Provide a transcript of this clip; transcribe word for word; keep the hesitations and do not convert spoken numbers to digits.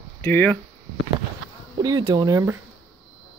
Do you? What are you doing, Amber?